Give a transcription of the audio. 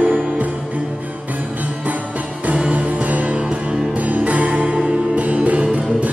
(no speech)